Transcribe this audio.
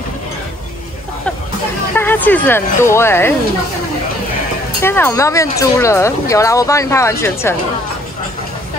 但它起司很多哎。天哪，我们要变猪了！有啦，我帮你拍完全程。